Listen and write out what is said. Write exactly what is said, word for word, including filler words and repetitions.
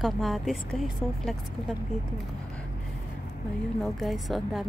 Kamatis, guys. So, flex ko lang dito. Ayun oh guys. So, ang dami.